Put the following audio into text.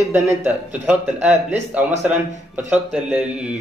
تبدا ان انت بتحط ال app list، أو مثلا بتحط.